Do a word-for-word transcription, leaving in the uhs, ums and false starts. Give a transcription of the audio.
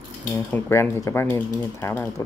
Không quen thì các bác nên nên tháo ra tốt.